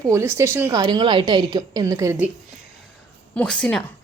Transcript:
Police സ്റ്റേഷനും കാര്യങ്ങളായിട്ടായിരിക്കും എന്ന് കരുതി. മുഹ്സിന.